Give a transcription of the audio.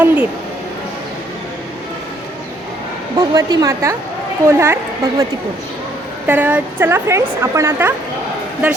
मंदिर भगवती माता, कोल्हार भगवतीपूर. तर चला फ्रेंड्स, आपण आता.